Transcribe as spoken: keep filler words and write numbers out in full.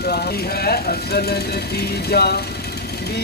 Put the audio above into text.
है असल नतीजा।